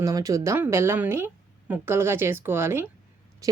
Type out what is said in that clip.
చూద్దాం. బెల్లంని ముక్కలుగా చేసుకోవాలి.